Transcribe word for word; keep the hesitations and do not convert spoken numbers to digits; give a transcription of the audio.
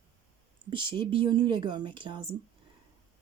Bir şeyi bir yönüyle görmek lazım.